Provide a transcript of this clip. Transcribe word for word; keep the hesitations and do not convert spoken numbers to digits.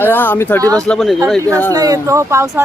आम्ही थर्टी फर्स्टला पण येतो ना इथे. बसला येतो पावसाळ्यात.